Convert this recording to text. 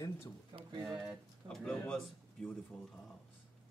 Into. A Blowo's beautiful house.